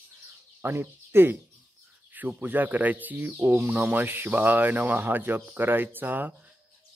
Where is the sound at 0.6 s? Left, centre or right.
Right.